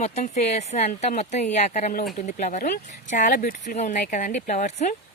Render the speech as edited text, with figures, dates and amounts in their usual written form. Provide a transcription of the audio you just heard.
మొత్తం ఫేస్ అంతా మొత్తం ఈ ఆకారంలో ఉంటుంది ఫ్లవర్. చాలా బ్యూటిఫుల్ గా ఉన్నాయి కదండి ఫ్లవర్స్.